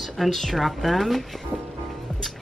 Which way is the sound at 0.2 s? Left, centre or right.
Centre.